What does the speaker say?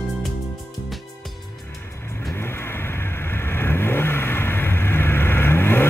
(no speech)